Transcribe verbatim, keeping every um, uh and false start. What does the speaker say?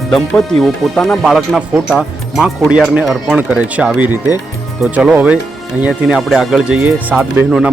દંપતીઓ પોતાના બાળકના ફોટા માં ખોડિયારને અર્પણ કરે છે આવી રીતે. તો ચલો, હવે અહીંયાથી આપણે આગળ જઈએ સાત બહેનોના.